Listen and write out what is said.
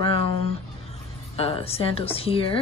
Brown sandals here.